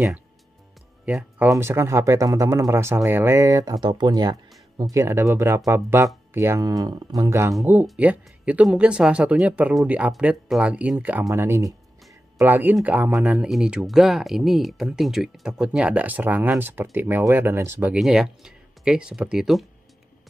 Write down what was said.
Ya, kalau misalkan HP teman-teman merasa lelet ataupun ya mungkin ada beberapa bug yang mengganggu ya, itu mungkin salah satunya perlu diupdate plugin keamanan ini. Plugin keamanan ini juga ini penting cuy, takutnya ada serangan seperti malware dan lain sebagainya ya. Oke, seperti itu.